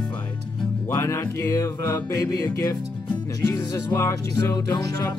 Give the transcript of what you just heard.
Fight. Why not give a baby a gift? Now Jesus is watching, so don't shop.